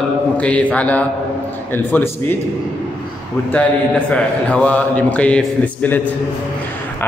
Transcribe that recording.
المكيف على ال full speed، وبالتالي دفع الهواء لمكيف ال split.